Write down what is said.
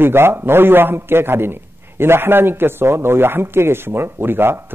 우리가 너희와 함께 가리니 이는 하나님께서 너희와 함께 계심을 우리가.